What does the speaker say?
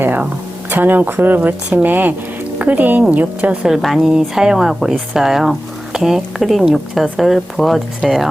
저는 굴무침에 끓인 육젓을 많이 사용하고 있어요. 이렇게 끓인 육젓을 부어주세요.